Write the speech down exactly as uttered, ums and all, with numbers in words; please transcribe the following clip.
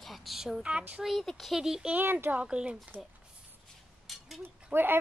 Cat showed actually the kitty and dog Olympics. Where.